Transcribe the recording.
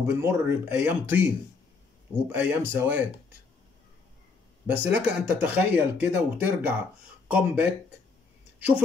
وبنمر بأيام طين وبايام سواد. بس لك ان تتخيل كده وترجع come back. شوف.